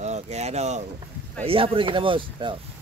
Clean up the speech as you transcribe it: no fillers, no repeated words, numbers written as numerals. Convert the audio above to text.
Okay, ano. O, iya po rin ginamos. Oh.